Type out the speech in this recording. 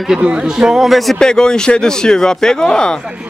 Bom, vamos ver se pegou o encheio do Silvio. Ó, pegou, ó.